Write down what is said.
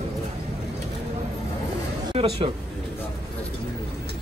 الشوك.